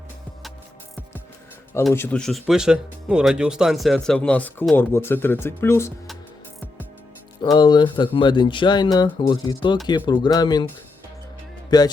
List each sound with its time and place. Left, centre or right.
1.8 s speech: centre
7.5 s speech: centre
11.7 s speech: centre